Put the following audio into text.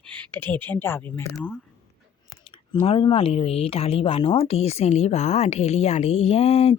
တစ်ထည်ဖြန့်ပြပေးမယ်နော်မတို့ညီမလေးတို့ရေဒါလေးပါနော်ဒီအစင်လေးပါထည်လေးရလေအရန်။